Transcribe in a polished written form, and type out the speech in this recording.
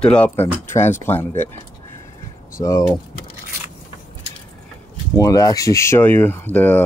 It up and transplanted it. So I wanted to actually show you the